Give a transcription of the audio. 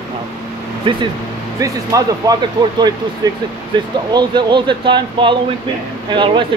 Now. This is motherfucker 432 6. This all the time following me and arrested.